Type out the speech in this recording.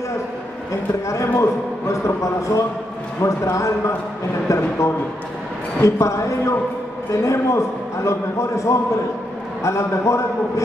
Entregaremos nuestro corazón, nuestra alma en el territorio. Y para ello tenemos a los mejores hombres, a las mejores mujeres.